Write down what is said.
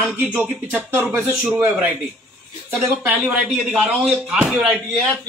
की, जो कि 75 रुपए से शुरू है वैरायटी। सर देखो पहली वैरायटी ये दिखा रहा हूँ, ये थान की वैरायटी है।